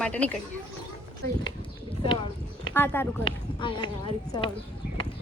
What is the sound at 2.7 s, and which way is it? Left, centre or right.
Speech, centre.